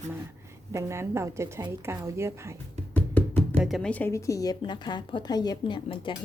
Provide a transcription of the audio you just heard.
มา ดังนั้นเราจะใช้กาวเยื่อไผ่ เราจะไม่ใช้วิธีเย็บนะคะ เพราะถ้าเย็บเนี่ยมันจะ